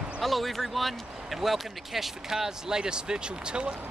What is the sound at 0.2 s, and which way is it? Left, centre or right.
Speech, centre.